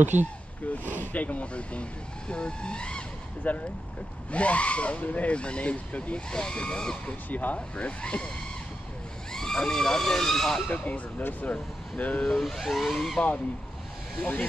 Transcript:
Cookie? Cookie. Take them one for the team. Cookie. Is that her name? Cookie? Yeah, that's her name. Her name's Cookie. Is she hot? Chris? I mean, I've named some hot cookies. No, sir. No, sir, Bobby.